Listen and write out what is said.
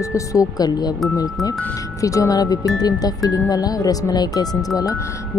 उसको सोक कर लिया वो मिल्क में। फिर जो हमारा व्हिपिंग क्रीम था फिलिंग वाला, रसमलाई के एसेंस वाला, वो।